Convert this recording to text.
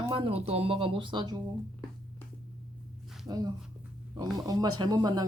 쌍마늘 옷도 엄마가 못 사주고. 아유, 엄마 잘못 만난.